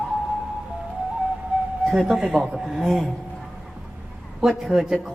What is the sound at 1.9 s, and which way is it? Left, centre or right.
Speech, centre.